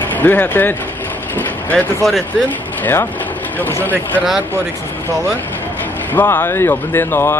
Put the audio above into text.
Du heter? Jeg heter Fahrettin. Ja. Jobber som vekter her på Rikshospitalet. Hva er jobben din nå?